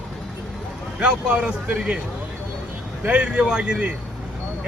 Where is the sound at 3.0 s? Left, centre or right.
Centre.